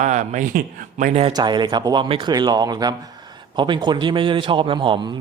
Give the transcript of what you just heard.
ไม่แน่ใจเลยครับเพราะว่าไม่เคยลองเลยครับเพราะเป็นคนที่ไม่ได้ชอบน้ำหอม